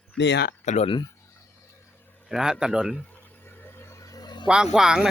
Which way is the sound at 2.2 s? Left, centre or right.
Centre.